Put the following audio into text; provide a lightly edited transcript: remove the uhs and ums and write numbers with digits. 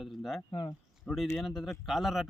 ನೋಡಿ, ಇದು ಏನಂತಂದ್ರೆ ಕಾಲರ್.